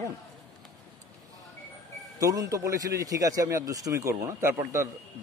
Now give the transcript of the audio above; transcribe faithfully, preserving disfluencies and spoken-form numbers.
তরুণ তো বলেছিল যে ঠিক আছে, আমি আর দুষ্টুমি করবো না। তারপর তার।